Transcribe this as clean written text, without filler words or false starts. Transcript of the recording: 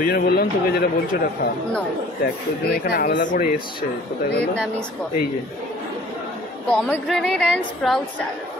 ওই জন্য বললাম তোকে যেটা বলছো ওটা খা। নো। দেখ, তোর জন্য এখানে আলাদা করে এসছে, কোথায় গেল? Vietnamese coffee. এই যে। Pomegranate and sprout salad.